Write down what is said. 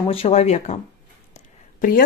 у человека. При